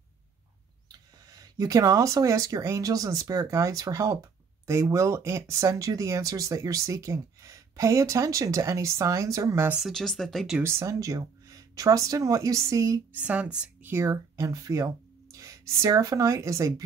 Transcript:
You can also ask your angels and spirit guides for help. They will send you the answers that you're seeking. Pay attention to any signs or messages that they do send you. Trust in what you see, sense, hear, and feel. Seraphinite is a